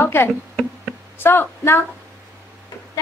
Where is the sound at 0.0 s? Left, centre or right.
Left.